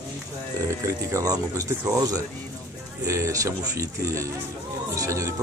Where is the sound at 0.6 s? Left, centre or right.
Right.